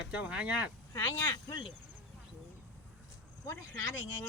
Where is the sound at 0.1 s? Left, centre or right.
Right.